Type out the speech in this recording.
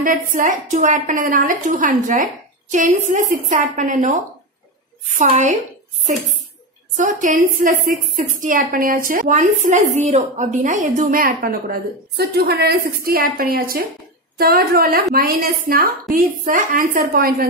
ஹண்ட்ரட்ஸ்ல 2 add பண்ணதுனால 200. டென்ஸ்ல 6 add பண்ணணும், 5 6. So டென்ஸ்ல 6 60 add பண்ணியாச்சு. ஒன்ஸ்ல 0 அப்படின்னா எதுவுமே ஆட் பண்ணக்கூடாது. ஸோ 260 ஆட் பண்ணியாச்சு. தேர்ட் ரோல மைனஸ்னா beads answer point.